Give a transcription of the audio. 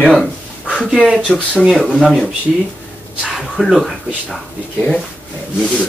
크게 적성에 어긋남이 없이 잘 흘러갈 것이다. 이렇게 얘기를.